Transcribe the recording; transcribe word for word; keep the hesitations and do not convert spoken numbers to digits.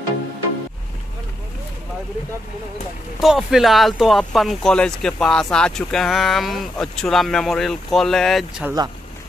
तो फिलहाल तो अपन कॉलेज के पास आ चुके हैं हम, अच्छूराम मेमोरियल कॉलेज झलदा।